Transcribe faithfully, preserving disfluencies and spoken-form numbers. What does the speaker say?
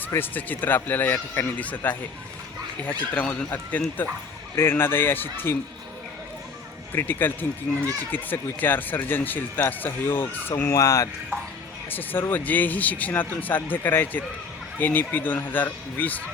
एक्सप्रेसचं चित्र आपल्याला या ठिकाणी दिसत आहे. ह्या चित्रामधून अत्यंत प्रेरणादायी अशी theme, critical thinking म्हणजे चिकित्सक विचार, सर्जनशीलता, सहयोग, संवाद असे सर्व जेही शिक्षणातून साध्य करायचे, N E P दोन हजार वीस.